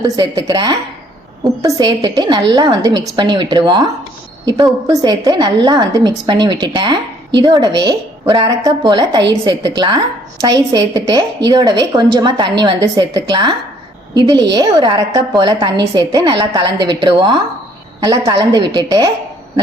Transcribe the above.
உப்பு சேர்த்துக்கிறேன். உப்பு சேர்த்துட்டு நல்லா வந்து மிக்ஸ் பண்ணி விட்டுருவோம். இப்போ உப்பு சேர்த்து நல்லா வந்து மிக்ஸ் பண்ணி விட்டுட்டேன். இதோடவே ஒரு அரை கப் போல் தயிர் சேர்த்துக்கலாம். தயிர் சேர்த்துட்டு இதோடவே கொஞ்சமாக தண்ணி வந்து சேர்த்துக்கலாம். இதுலேயே ஒரு அரை கப் போல் தண்ணி சேர்த்து நல்லா கலந்து விட்டுருவோம். நல்லா கலந்து விட்டுட்டு.